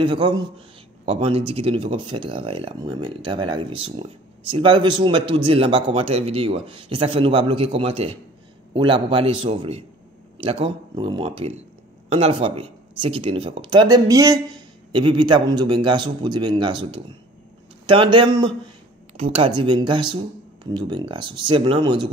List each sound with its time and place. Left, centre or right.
0.0 s speech: centre